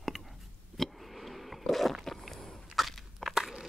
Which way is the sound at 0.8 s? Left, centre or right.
Centre.